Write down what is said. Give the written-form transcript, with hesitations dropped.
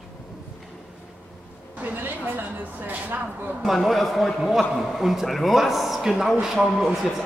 Spinderihældernes alarm går. Mein neuer Freund Morten. Und Hallo? Was genau schauen wir uns jetzt